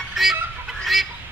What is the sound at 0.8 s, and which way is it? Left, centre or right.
Fowl, centre.